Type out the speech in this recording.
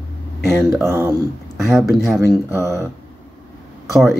And I have been having car